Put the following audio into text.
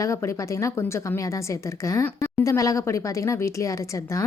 மிளகாய் பொடி பார்த்தீங்கன்னா கொஞ்சம் கம்மியாக தான் சேர்த்துருக்கேன். இந்த மிளகாய் பொடி பார்த்தீங்கன்னா வீட்லேயே அரைச்சது தான்.